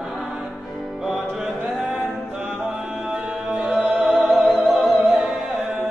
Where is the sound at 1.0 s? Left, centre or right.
Centre.